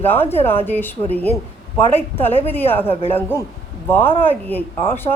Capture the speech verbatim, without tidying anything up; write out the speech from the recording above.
ராஜராஜேஸ்வரியின் படைத்தளபதியாக விளங்கும் வாராகியை ஆஷா.